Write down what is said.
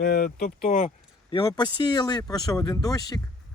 Тобто його посіяли, пройшов один дощик.